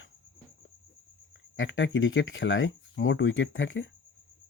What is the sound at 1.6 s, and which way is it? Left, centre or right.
Speech, left.